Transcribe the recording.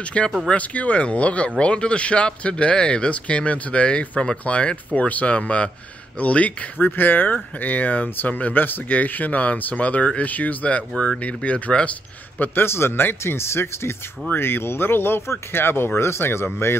Camper Rescue, and look at rolling to the shop today. This came in today from a client for some leak repair and some investigation on some other issues that were need to be addressed. But this is a 1963 Little Loafer Cabover. This thing is amazing.